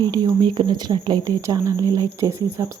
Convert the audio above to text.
Video మీకు నచ్చినట్లయితే ఛానల్ని లైక్ చేసి సబ్స్క్రైబ్.